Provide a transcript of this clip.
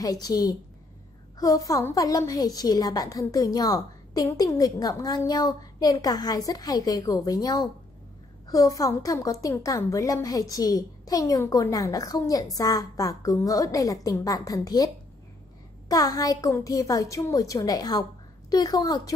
Hề Trì. Hứa Phóng và Lâm Hề Trì là bạn thân từ nhỏ, tính tình nghịch ngợm ngang nhau nên cả hai rất hay gây gổ với nhau. Hứa Phóng thầm có tình cảm với Lâm Hề Trì, thế nhưng cô nàng đã không nhận ra và cứ ngỡ đây là tình bạn thân thiết. Cả hai cùng thi vào chung một trường đại học, tuy không học chung.